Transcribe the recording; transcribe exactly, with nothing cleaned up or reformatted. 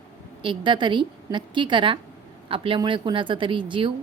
एकदा तरी नक्की करा. आपल्यामुळे कुणाचा तरी जीव.